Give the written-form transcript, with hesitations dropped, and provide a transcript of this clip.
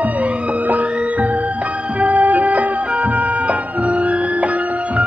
(no speech)